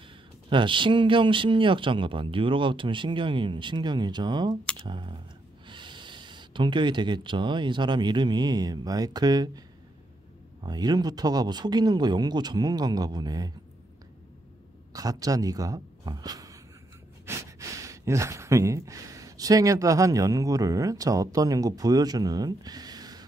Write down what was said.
자, 신경심리학자인가 봐. neuro가 붙으면 신경이죠. 자, 동격이 되겠죠. 이 사람 이름이 마이클, 아, 이름부터가 뭐 속이는 거 연구 전문가인가 보네. 가짜 니가. 아. 이 사람이 수행했다 한 연구를, 자, 어떤 연구 보여주는.